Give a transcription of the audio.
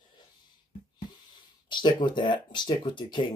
Stick with that. Stick with the King.